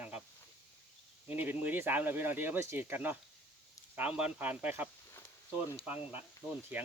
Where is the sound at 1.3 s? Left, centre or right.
Right.